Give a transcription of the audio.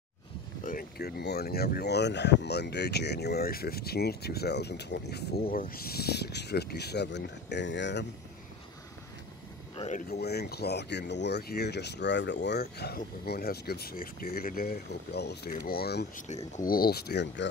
Good morning, everyone. Monday, January 15th, 2024, 6:57 a.m. Ready to go in, clock into work here. Just arrived at work. Hope everyone has a good, safe day today. Hope y'all are staying warm, staying cool, staying dry.